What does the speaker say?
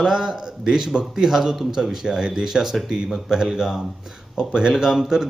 देशभक्ती हा जो तुमचा विषय आहे, देशासाठी मग पहलगाम, अहो पहलगाम तर.